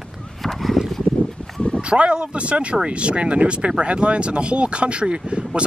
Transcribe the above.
Trial of the century, screamed the newspaper headlines, and the whole country was